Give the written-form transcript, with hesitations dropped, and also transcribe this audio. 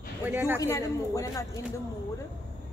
When you're not in the mood. When you're not in the mood.